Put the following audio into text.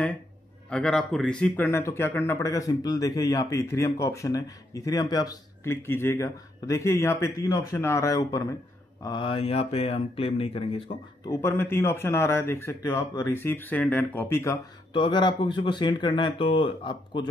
अगर आपको रिसीव करना है तो क्या करना पड़ेगा, सिंपल देखिए यहाँ पे इथेरियम का ऑप्शन है, इथेरियम पे आप क्लिक कीजिएगा तो देखिए यहाँ पे तीन ऑप्शन आ रहा है ऊपर में। यहाँ पे हम क्लेम नहीं करेंगे इसको। तो ऊपर में तीन ऑप्शन आ रहा है, देख सकते हो आप, receive, send and copy का। तो अगर आपको किसी को सेंड करना है तो आपको जो